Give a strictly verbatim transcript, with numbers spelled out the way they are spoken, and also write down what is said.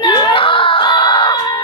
No!